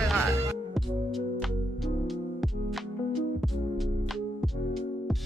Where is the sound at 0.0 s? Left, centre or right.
Centre.